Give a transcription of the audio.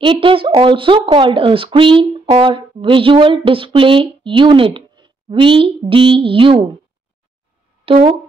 It is also called a screen or visual display unit, VDU. तो